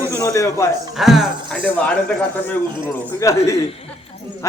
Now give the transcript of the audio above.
కూర్చున్నావు లేవపాయ్. అంటే వాడెంత కష్టమే కూర్చున్నాడు. ఇంకా అది.